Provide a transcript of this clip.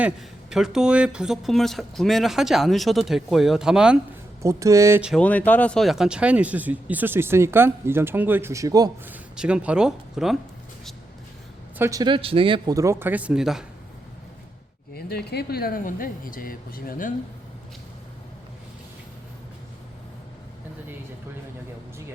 별도의 부속품을 구매를 하지 않으셔도 될 거예요. 다만 보트의 제원에 따라서 약간 차이는 있을 수 있으니까 이 점 참고해 주시고, 지금 바로 그럼 설치를 진행해 보도록 하겠습니다. 이게 핸들 케이블이라는 건데, 이제 보시면은 핸들이 이제 돌리면 여기가 움직여요.